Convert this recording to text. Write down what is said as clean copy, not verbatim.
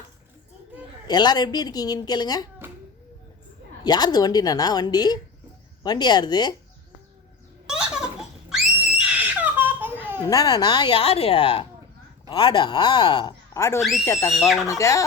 எல்லாரும் எப்படி இருக்கீங்கன்னு கேளுங்க. யாருது வண்டி நானா? வண்டி வண்டி யாருது? என்னண்ணா யாரு? ஆடா? ஆடு வந்துச்சா தங்கம் உனக்கு?